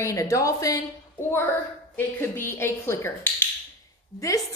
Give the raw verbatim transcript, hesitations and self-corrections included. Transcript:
A dolphin, or it could be a clicker. This